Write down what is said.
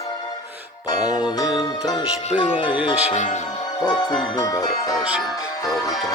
Pamiętasz, była jesień, pokój numer 8, korytarz.